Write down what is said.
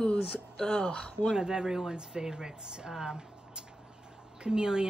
Use, oh, one of everyone's favorites, Chameleon.